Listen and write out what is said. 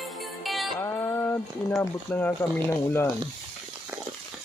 At inabot na nga kami ng ulan.